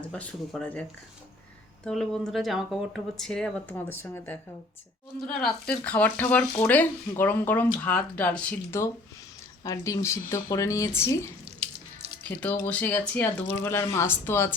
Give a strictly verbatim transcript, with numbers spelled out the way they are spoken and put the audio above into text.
বা শুরু করা যাক। তাহলে বন্ধুরা, জামা কাপড় টাপড় ছেড়ে আবার তোমাদের সঙ্গে দেখা হচ্ছে। বন্ধুরা, রাত্রের খাবার টাবার করে গরম গরম ভাত, ডাল সিদ্ধ আর ডিম সিদ্ধ করে নিয়েছি, খেতেও বসে গেছি। আর দুপুরবেলার মাছ তো আছে।